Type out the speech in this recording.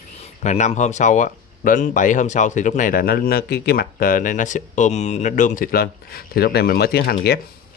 Rồi 5 hôm sau á, đến 7 hôm sau thì lúc này là nó cái mặt này nó sẽ ôm, nó đơm thịt lên, thì lúc này mình mới tiến hành ghép.